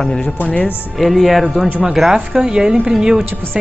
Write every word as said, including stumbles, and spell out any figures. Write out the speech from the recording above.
Família japonesa, ele era dono de uma gráfica e aí ele imprimiu tipo cem.